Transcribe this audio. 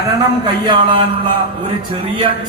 ഭരണം കൈയാളാനുള്ള ഒരു ചെറിയ